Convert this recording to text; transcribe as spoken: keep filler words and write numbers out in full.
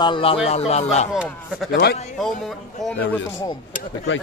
La la la la la. You right? Home, home away from There he is. home. The great.